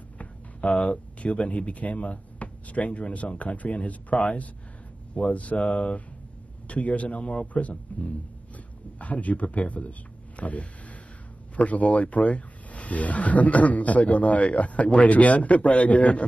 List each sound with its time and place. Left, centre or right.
0.2 s speech: left